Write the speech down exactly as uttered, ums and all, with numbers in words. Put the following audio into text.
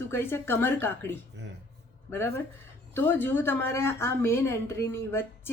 શું કહે છે, કમર કાકડી. હમ. બરાબર? તો જો તમારે આ મેઇન એન્ટ્રીની વચ્ચે.